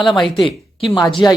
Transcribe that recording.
मला माहिती आहे की माझी आई.